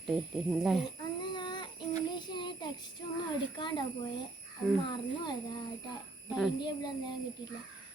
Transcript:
കിട്ടിയിരുന്നല്ലേ? അന്ന് ഞാൻ ഇംഗ്ലീഷിന് ടെക്സ്റ്റ് ഒന്നും എടുക്കാണ്ടാ പോയെ. അത് മറന്നു പോയതാ. ടൈം ടേബിൾ അന്നേരം കിട്ടിയില്ല.